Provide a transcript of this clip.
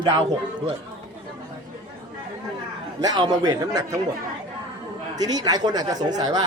ดาว 6 ด้วย และเอามา weight น้ำหนักทั้งหมด ทีนี้หลายคนอาจจะสงสัยว่า